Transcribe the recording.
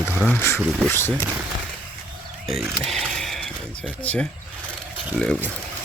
ধরা শুরু করছে। এই যে হচ্ছে লেবু।